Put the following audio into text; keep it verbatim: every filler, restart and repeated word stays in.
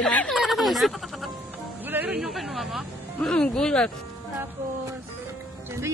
Gulay rin yung kinuha mo? Mm, gulay. Tapos,